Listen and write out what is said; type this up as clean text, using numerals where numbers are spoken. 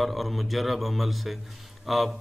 और मुजर्रब अमल से आप।